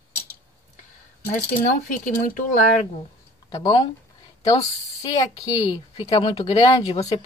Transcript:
Mas que não fique muito largo, tá bom? Então, se aqui fica muito grande, você